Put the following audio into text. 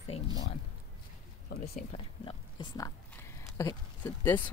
Same one from the same plant. No, it's not. Okay, so this